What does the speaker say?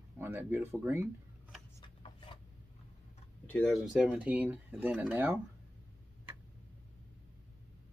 On that beautiful green. 2017 Then and Now.